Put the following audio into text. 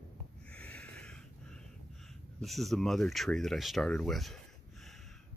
This is the mother tree that I started with.